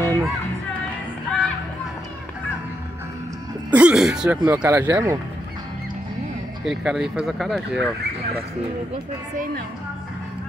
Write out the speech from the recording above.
Você já comeu acarajé, amor? Não. Aquele cara ali faz acarajé, ó, na pracinha. Não gostei disso aí, não.